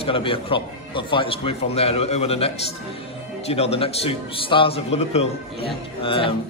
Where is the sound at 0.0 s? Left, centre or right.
Centre.